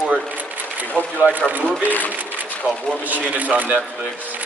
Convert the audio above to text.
We hope you like our movie. It's called War Machine. It's on Netflix.